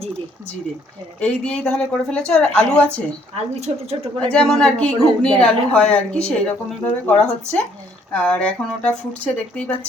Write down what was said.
জিরে। জিরে। হ্যাঁ। এই দিয়েই তাহলে করে ফেলেছো। আর আলু আছে? আলু ছোট ছোট করে যেমন আর কি ঘুগনির আলু হয় আর কি, সেই রকমই ভাবে করা হচ্ছে। আর এখন ওটা ফুটছে, দেখতেই পাচ্ছি।